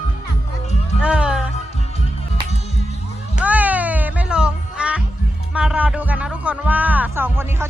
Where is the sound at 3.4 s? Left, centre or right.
Centre.